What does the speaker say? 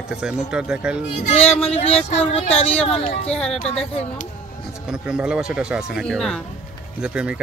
দেখতে চাই, মুখটা দেখাইল। যে আমার বিয়ে করবো তারই আমার চেহারাটা দেখাইবো। আচ্ছা, কোনো প্রেম ভালোবাসা টাসা আছে নাকি আবার? না। যে প্রেমিকা।